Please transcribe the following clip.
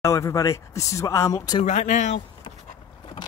Hello everybody, this is what I'm up to right now.